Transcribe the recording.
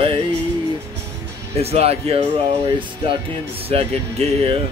It's like you're always stuck in second gear.